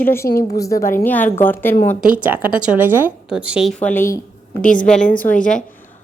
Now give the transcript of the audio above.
তিনি বুঝতে পারেনি, আর গর্তের মধ্যেই চাকাটা চলে যায়, তো সেই ফলেই ডিসব্যালেন্স হয়ে যায়।